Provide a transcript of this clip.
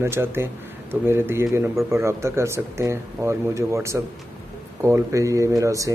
चाहते हैं तो मेरे दिए गए नंबर पर रब्ता कर सकते हैं और मुझे व्हाट्सएप कॉल पे ये मेरा।